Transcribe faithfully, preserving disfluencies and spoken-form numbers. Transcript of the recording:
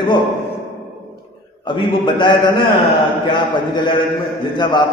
देखो अभी वो बताया था ना क्या पंचकल्याण में, जैसे आप।